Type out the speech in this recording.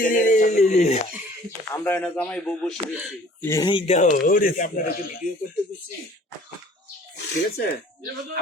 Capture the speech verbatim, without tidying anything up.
আমরা এনে জামাই বউ বসে রয়েছি। আপনাদেরকে ভিডিও করতে দিচ্ছি, ঠিক আছে?